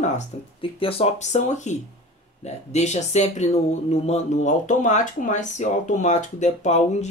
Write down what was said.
Então tem que ter essa opção aqui, né? Deixa sempre no automático, mas se o automático der pau um